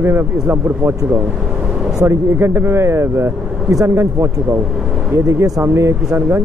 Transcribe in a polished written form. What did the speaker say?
में मैं इस्लामपुर पहुंच चुका हूँ, सॉरी 1 घंटे में मैं किशनगंज पहुंच चुका हूँ। ये देखिए सामने है किशनगंज।